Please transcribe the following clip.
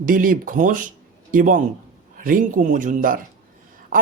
দিলীপ ঘোষ এবং রিঙ্কু মজুমদার।